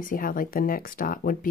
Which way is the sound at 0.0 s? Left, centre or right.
Left.